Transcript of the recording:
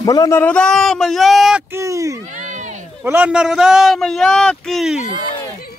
बोलो नर्मदा मैया की, बोलो नर्मदा मैया की।